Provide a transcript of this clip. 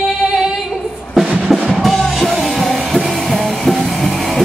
Or